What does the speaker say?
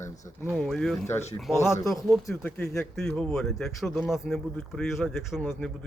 Ну, і от Дитячий позив. багато Хлопців, таких як ти, й говорять, якщо до нас не будуть приїжджати, якщо нас не будуть.